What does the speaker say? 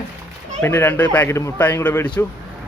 പിന്നെ 2 പാക്കറ്റ് മുട്ടായും കൂടെ മേടിച്ചു.